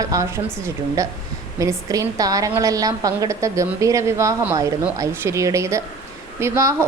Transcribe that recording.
ആശംസിച്ചിട്ടുണ്ട്. Mini screen താരങ്ങളെല്ലാം പങ്കെടുത്ത ഗംഭീര വിവാഹമായിരുന്നു ഐശ്വര്യയുടേത്. വിവാഹ.